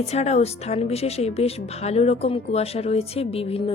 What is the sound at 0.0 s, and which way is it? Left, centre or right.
Speech, left.